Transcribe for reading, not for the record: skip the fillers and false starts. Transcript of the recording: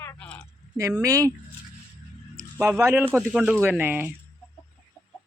നെമ്മി വവ്വാലുകൾ കൊത്തിക്കൊണ്ട് പോവന്നെ.